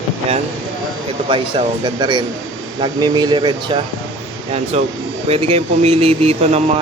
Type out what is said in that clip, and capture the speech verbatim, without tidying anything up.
Yan. Ito pa isa, oh, ganda rin. Nagmi-mili red siya. Yan, so pwede kayong pumili dito ng mga